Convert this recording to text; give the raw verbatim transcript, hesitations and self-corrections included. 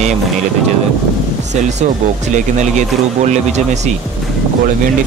മുന്നിലെത്തിച്ചത്. Celso ബോക്സിലേക്ക് നൽകിയ through ball ലഭിച്ച മെസ്സി കൊളംബിയൻ.